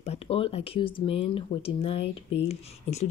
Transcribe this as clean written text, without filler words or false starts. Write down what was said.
But all accused men were denied bail, including.